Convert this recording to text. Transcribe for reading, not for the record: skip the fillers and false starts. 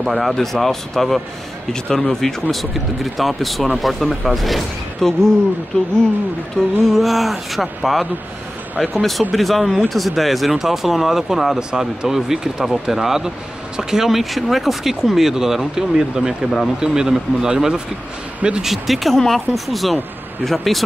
Trabalhado, exausto, tava editando meu vídeo, começou a gritar uma pessoa na porta da minha casa: Toguro, Toguro, Toguro, ah, chapado. Aí começou a brisar muitas ideias, ele não tava falando nada com nada, sabe? Então eu vi que ele tava alterado. Só que realmente não é que eu fiquei com medo, galera, não tenho medo da minha quebrada, não tenho medo da minha comunidade, mas eu fiquei com medo de ter que arrumar uma confusão. Eu já penso